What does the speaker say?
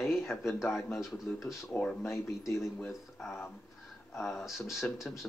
Have been diagnosed with lupus or may be dealing with some symptoms.